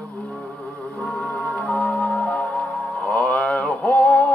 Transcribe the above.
I'll hold.